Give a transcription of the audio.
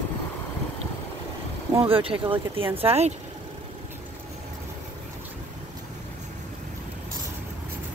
We'll go take a look at the inside.